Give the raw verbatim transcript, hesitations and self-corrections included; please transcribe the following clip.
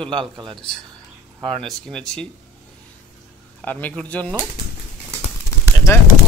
লাল কালারের হার্নেস কিনেছি। আর মিকুর জন্য এটা।